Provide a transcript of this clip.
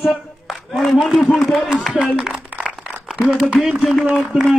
For a wonderful bowling spell. He was the game changer of the match.